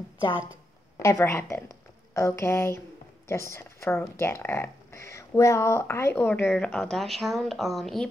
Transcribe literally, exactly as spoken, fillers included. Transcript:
That ever happened. Okay, just forget it. Well, I ordered a Dachshund on eBay.